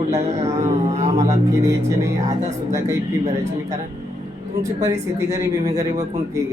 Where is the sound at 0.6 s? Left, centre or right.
Right.